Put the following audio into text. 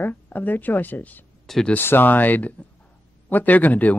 Of their choices. To decide what they're going to do.